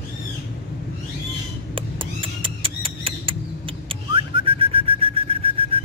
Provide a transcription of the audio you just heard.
(no speech)